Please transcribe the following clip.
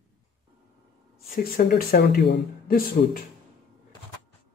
671. This route.